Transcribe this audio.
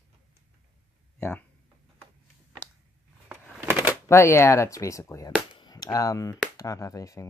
Yeah. But yeah, that's basically it. I don't have anything.